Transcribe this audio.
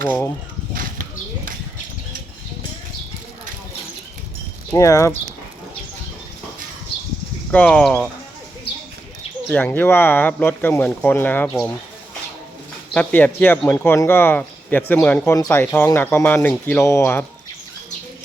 ผม เนี่ยครับ ก็ อย่างที่ว่าครับรถก็เหมือนคนแหล้วครับผม ถ้าเปรียบเทียบเหมือนคนก็เปรียบเสมือนคนใส่ทองหนักประมาณ1 กิโลครับ